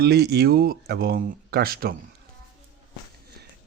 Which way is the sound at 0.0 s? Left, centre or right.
Right.